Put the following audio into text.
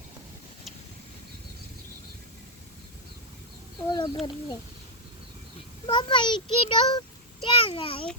ઓલો ભરશે બાબા, એ કીડો ક્યાં જાય?